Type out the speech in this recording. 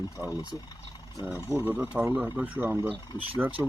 Tarlası. Burada da tarlada şu anda işçiler çalışıyor.